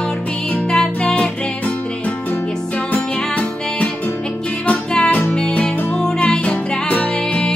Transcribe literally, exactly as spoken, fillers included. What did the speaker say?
Órbita terrestre y eso me hace equivocarme una y otra vez.